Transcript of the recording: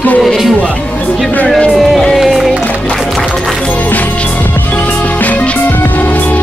Chua. Give her a round of applause.